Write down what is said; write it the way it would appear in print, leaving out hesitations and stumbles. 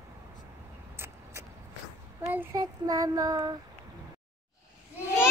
Bonne fête, maman.